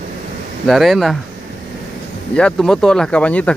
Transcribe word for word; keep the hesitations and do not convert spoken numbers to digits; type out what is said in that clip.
La arena ya tumbó todas las cabañitas.